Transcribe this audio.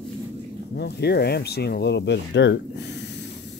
Well, here I am seeing a little bit of dirt.